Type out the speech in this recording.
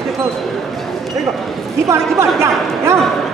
Get close. There you go. Keep on it, keep on it. Down, down.